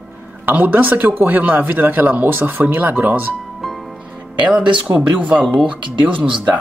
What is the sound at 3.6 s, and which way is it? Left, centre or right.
Music, centre.